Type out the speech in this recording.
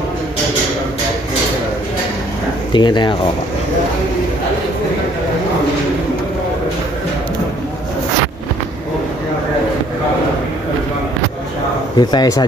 Tingnan tayo ako. Dito tayo sa